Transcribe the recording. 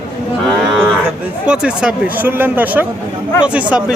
25-26। শুনলেন দর্শক, 25-26।